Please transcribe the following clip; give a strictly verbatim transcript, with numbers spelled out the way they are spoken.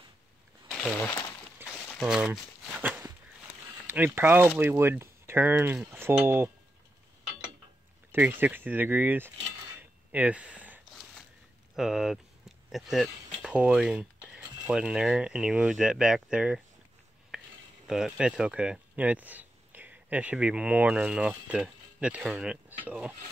So, um, it probably would turn full three sixty degrees if, uh, if that pulley wasn't there and you moved that back there. But it's okay. It's, it should be more than enough to, to turn it, so.